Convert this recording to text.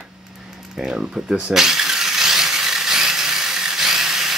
And put this in.